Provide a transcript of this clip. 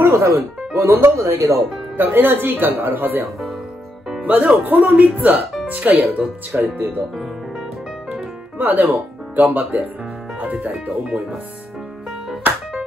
れも多分、飲んだことないけど、多分エナジー感があるはずやん。まあでもこの3つは近いやろ、どっちかでっていうと。まあでも、頑張って当てたいと思います。